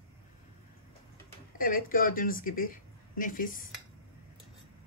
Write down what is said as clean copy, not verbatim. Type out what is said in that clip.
Evet, gördüğünüz gibi nefis.